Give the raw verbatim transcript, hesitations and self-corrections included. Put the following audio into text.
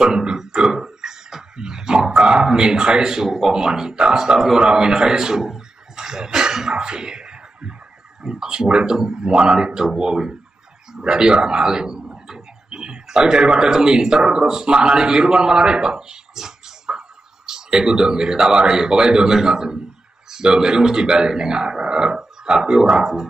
Penduduk Mekah min haitsu komunitas, tapi orang min haitsu kafir. Murid itu muanali dawa. Berarti orang alim. Tapi daripada keminter terus maknanya keliru kan malah repot. Ya iku domir, tak warai, pokoknya domir ngoten. Domir mesti balik ning Arab, tapi ora.